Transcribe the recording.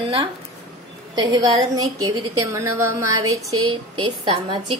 ના તહેવારને કેવી રીતે મનાવવામાં આવે છે તે સામાજિક.